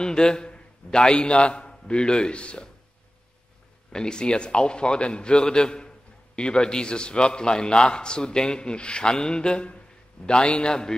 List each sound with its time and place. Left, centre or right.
0.0 s a man's voice: centre
3.9 s a man's voice: centre